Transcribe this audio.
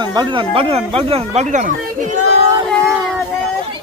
বালতি টান, বালতি টান, বালতি টান, বালতি টান।